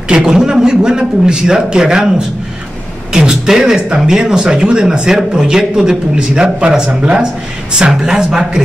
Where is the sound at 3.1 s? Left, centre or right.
Centre.